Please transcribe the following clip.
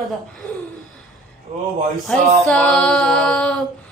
ओ भाई भाई साहब.